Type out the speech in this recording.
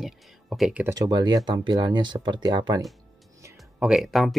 Oke, kita coba lihat tampilannya seperti apa nih. Oke,